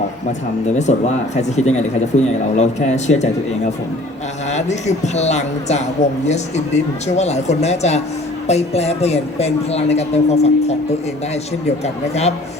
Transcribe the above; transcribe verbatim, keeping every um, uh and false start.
อกมาทำโดยไม่สนว่าใครจะคิดยังไงหรือใครจะพูดยังไงเราเราแค่เชื่อใจตัวเองครับผม อ่าฮะนี่คือพลังจากวง Yes Indeed ผมเชื่อว่าหลายคนน่าจะไปแปลเปลี่ยนเป็นพลังในการเติมความฝันของตัวเองได้เช่นเดียวกันนะครับ